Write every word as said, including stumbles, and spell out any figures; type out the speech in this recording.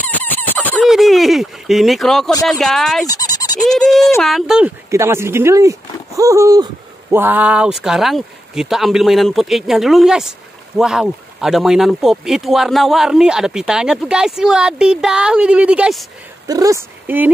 Widih, ini krokodil guys. Ini mantul. Kita masih bikin dulu nih. Huhu. Wow, sekarang kita ambil mainan pop it-nya dulu guys. Wow, ada mainan pop it warna-warni, ada pitanya tuh guys. Wadidaw, widih, widih guys. Terus ini.